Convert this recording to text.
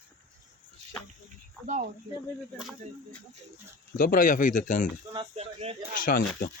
Udało się. Dobra, ja wejdę tędy. Chrzanię to.